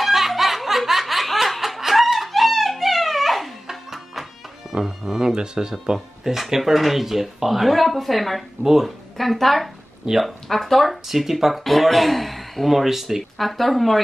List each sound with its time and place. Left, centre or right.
0.0 s snicker: centre
3.6 s music: centre
4.8 s speech: centre
5.3 s speech: centre
5.9 s speech: centre
9.1 s speech: centre